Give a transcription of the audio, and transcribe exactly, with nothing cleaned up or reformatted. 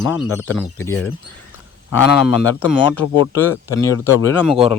அந்த இடத்த நமக்கு தெரியாது. ஆனால் நம்ம அந்த இடத்த மோட்ரு போட்டு தண்ணி எடுத்தோம் அப்படின்னா நமக்கு ஒரு.